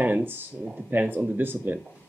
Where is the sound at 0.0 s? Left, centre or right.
Right.